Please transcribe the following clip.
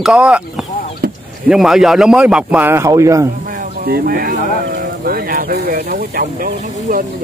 Có, nhưng mà giờ nó mới mọc mà hồi. Nhà tôi đâu có trồng đâu, nó cũng lên.